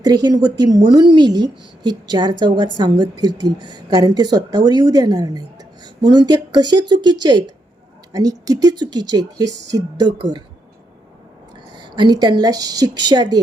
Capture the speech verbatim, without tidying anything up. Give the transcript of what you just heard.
नेत्रहीन होती म्हणून मिली हे चार चौघात सांगत फिरतील, कारण ते स्वतःवर येऊ देणार नाहीत. म्हणून ते कसे चुकीचे आहेत आणि किती चुकीचे आहेत हे सिद्ध कर आणि त्यांना शिक्षा दे.